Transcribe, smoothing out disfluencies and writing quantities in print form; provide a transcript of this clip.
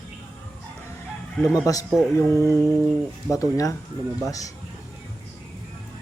Lumabas po yung bato niya, lumabas.